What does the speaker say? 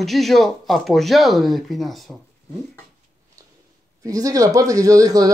Cuchillo apoyado en el espinazo. Fíjense que la parte que yo dejo de